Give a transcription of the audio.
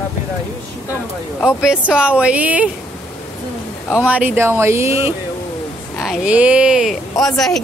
Ó o pessoal aí. Ó o maridão aí. Aê. Ó as.